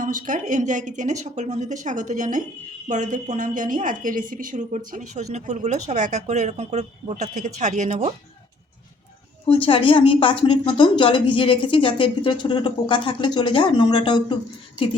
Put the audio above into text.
নমস্কার, এমজে কিচেনে সকল বন্ধুদের স্বাগত জানাই। বড়দের প্রণাম জানিয়ে আজকের রেসিপি শুরু করছি। আমি সজনে ফুলগুলো সব এক এক করে এরকম করে বোটার থেকে ছাড়িয়ে নেব। ফুল ছাড়িয়ে আমি 5 মিনিট মতন জলে ভিজিয়ে রেখেছি, যাতে এর ভিতরে ছোটো ছোটো পোকা থাকলে চলে যায় আর নোংরাটাও একটু থিতিয়ে।